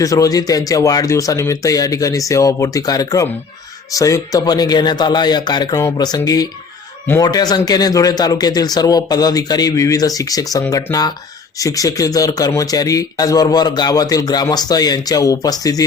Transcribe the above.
रोजी त्यांच्या वाढदिवसानिमित्त या ठिकाणी सेवापूर्ती कार्यक्रम संयुक्तपणे घेण्यात आला. या कार्यक्रमाप्रसंगी मोठ्या संख्येने धुळे तालुक्यातील सर्व पदाधिकारी, विविध शिक्षक संघटना, शिक्षकेतर कर्मचारी, त्याचबरोबर गावातील ग्रामस्थ यांच्या उपस्थितीत.